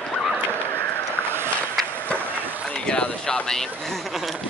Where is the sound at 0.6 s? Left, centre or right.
Left.